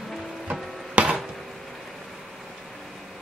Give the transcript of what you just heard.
(no speech)